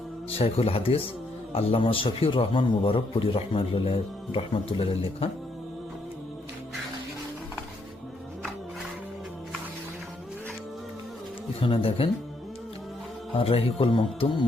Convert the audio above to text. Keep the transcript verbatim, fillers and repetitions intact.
শাইখুল হাদিস আল্লামা শফিউর রহমান মুবারকপুরি রহমাতুল্লাহ রহমতুল্লাহ লেখা। এখানে দেখেন, আর রাহিকুল মখতুম।